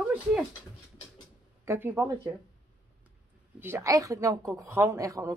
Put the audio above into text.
Kom eens hier. Ik heb hier balletje. Het is eigenlijk nou ook gewoon en gewoon.